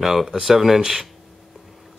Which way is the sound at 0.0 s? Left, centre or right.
Centre.